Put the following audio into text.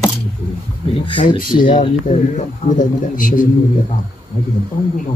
Bai hpyi ya, mi dai, mi dai, mi dai, mi dai, sharin mi dai.